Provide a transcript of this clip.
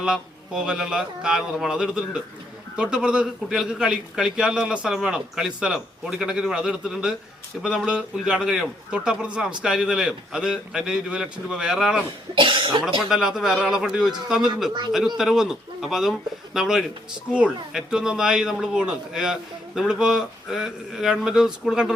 പോകലുള്ള car നിർമ്മാണം അത് എടുത്തിട്ടുണ്ട്. തൊട്ടപ്പുറത്ത് കുട്ടികൾക്ക് കളിക്കാനുള്ള സ്ഥലം വേണം, കളിസ്ഥലം കോടിക്കണക്കിന് വേണം, അത് എടുത്തിട്ടുണ്ട്. ഇപ്പൊ നമ്മൾ ഉദ്ഘാടനം കഴിയും. തൊട്ടപ്പുറത്ത് സാംസ്കാരിക നിലയം, അത് അതിന്റെ 20 ലക്ഷം രൂപ വേറെ ആളാണ്, നമ്മുടെ ഫണ്ടല്ലാത്ത വേറെ ആളെ ഫണ്ട് ചോദിച്ചിട്ട് തന്നിട്ടുണ്ട്. അതിന് ഉത്തരവ് വന്നു. അപ്പൊ അതും നമ്മൾ കഴിഞ്ഞു. സ്കൂൾ ഏറ്റവും നന്നായി നമ്മൾ പോണ്. നമ്മളിപ്പോ ഗവൺമെന്റ് സ്കൂൾ കണ്ടിട്ടുണ്ട്.